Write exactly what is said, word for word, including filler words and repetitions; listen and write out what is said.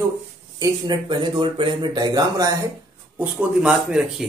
एक मिनट पहले, दो मिनट पहले हमने डायग्राम बनाया है, उसको दिमाग में रखिए।